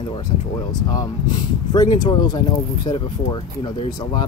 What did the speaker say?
Or essential oils. Fragrance oils, I know we've said it before, you know, there's a lot